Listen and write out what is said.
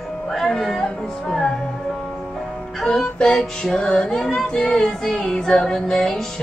Perfection is the disease of a nation.